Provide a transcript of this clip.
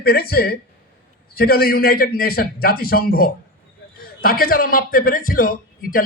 পেরেছে সেটা হলো ইউনাইটেড নেশন, জাতিসংঘ। তাকে যারা মাপতে পেরেছিল ইটালি।